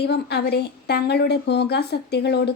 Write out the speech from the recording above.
ദൈവം അവരെ തങ്ങളുടെ ഭോഗാസക്തികളോട്.